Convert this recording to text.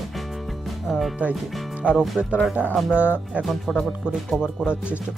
তাইতে। আর ওপরের তলাটা আমরা এখন ফটাফট করে কভার করার চেষ্টা।